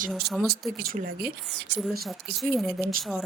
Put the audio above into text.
সমস্ত কিছু লাগে সেগুলো সব কিছুই এনে দেন।